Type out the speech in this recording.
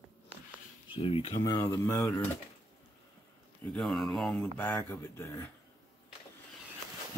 So if you come out of the motor, you're going along the back of it there.